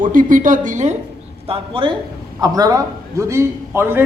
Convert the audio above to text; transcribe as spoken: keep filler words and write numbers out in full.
ওটিপিটা দিলে তারপরে আপনারা যদি অলরেডি।